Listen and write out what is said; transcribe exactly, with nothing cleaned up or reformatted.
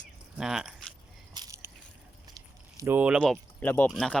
นะฮะ ดูระบบระบบนะครับ